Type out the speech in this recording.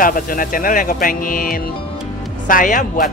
Sahabat Zona Channel yang kepengen saya buat.